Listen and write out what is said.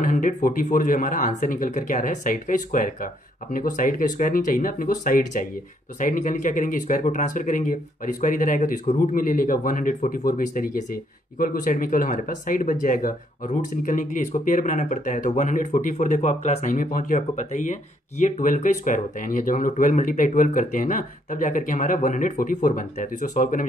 144 जो हमारा आंसर निकल करके आ रहा है साइड का स्क्वायर का। अपने को साइड का स्क्वायर नहीं चाहिए ना, अपने को साइड चाहिए। तो साइड निकालने क्या करेंगे, स्क्वायर को ट्रांसफर करेंगे और स्क्वायर इधर आएगा तो इसको रूट में ले लेगा 144 को इस तरीके से। इक्वल को साइड में केवल हमारे पास साइड बच जाएगा और रूट से निकलने के लिए इसको पेयर बनाना पड़ता है। तो 144 देखो आप क्लास 9 में पहुंच गए, आपको पता ही है कि ये 12 का स्क्वायर होता है, यानी जब हम लोग 12 मल्टीप्लाई 12 करते हैं ना तब जाकर के हमारा 144 बनता है। तो इसको सॉल्व करने में।